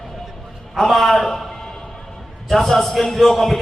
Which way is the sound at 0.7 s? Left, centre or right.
Centre.